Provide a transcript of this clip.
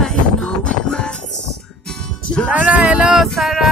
No regrets. Sarah, hello, Sarah.